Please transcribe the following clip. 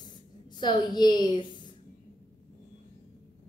So yes.